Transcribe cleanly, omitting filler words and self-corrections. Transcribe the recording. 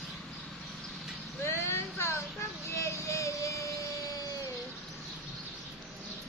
หนึ่ง สอง สาม เย้ เย้ เย้